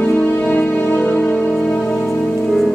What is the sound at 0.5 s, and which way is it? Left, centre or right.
Music, left.